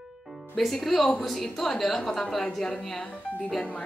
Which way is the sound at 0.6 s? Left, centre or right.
Centre.